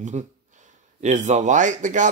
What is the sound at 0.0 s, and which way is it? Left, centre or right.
Speech, right.